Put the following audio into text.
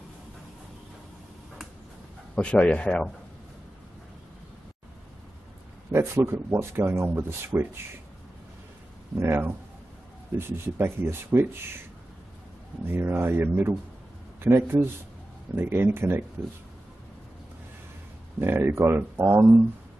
I'll show you how. Let's look at what's going on with the switch. Now, this is the back of your switch, and here are your middle connectors and the end connectors. Now you've got an on